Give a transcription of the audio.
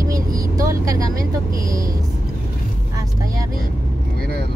Y todo el cargamento que es hasta allá arriba. Mira.